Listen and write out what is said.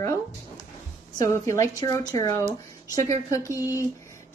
So if you like churro churro, sugar cookie,